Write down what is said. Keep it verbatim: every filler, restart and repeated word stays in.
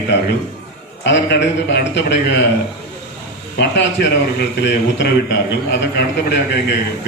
அதற்கு அடுத்து அடுத்தபடியாக வட்டாட்சியர் அவர்களிடத்திலே உத்தரவிட்டார்கள். அதற்கு அடுத்தபடியாக எங்க.